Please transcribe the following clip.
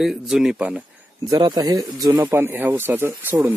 जुनी पानं, जर आता हे जुनं पान ह्या ऊसाचं सोडून.